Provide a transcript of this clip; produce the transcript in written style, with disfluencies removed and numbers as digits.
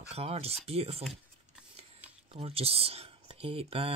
Card is beautiful. Gorgeous paper.